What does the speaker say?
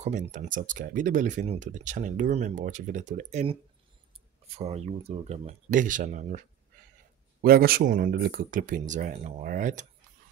comment and subscribe. Hit the bell if you're new to the channel. Do remember watch the video to the end for YouTube recommendation. And we are going to show on the little clippings right now, alright?